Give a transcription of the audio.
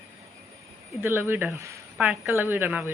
ഇതുള്ള വീടാണ്, പഴക്കമുള്ള വീടാണ് ആ വീട്.